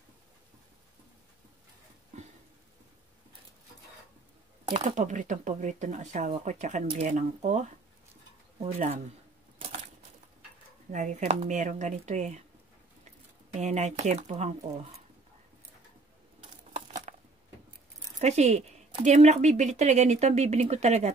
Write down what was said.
Ito, paboritong-paborito ng asawa ko, tsaka ng biyanan ko. Ulam. Lagi kami meron ganito eh. Ayan, natsyempohan ko. Kasi, hindi naman ako bibili talaga nito. Ang bibilin ko talaga.